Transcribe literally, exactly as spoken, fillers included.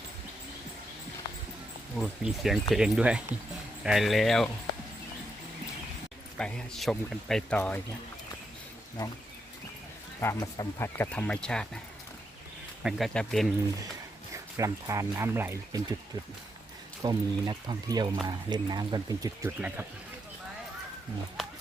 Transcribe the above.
โอ้มีเสียงเพลงด้วย ได้แล้ว ไปชมกันไปต่ออีกเนี่ย น้อง พามาสัมผัสกับธรรมชาตินะ มันก็จะเป็น ลำธารน้ำไหลเป็นจุดๆ ก็มีนักท่องเที่ยวมาเล่นน้ำกันเป็นจุดๆนะครับ อืม